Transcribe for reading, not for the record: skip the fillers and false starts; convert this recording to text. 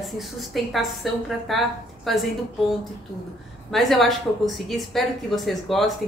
Assim, sustentação para estar fazendo ponto e tudo. Mas eu acho que eu consegui, espero que vocês gostem.